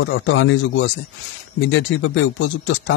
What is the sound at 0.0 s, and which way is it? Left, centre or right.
Speech, left.